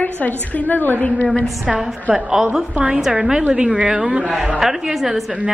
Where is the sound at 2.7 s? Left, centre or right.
Right.